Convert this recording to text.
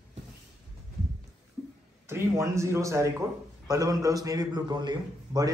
310 saree code. Pallu and blouse navy blue டோன்லையும் body.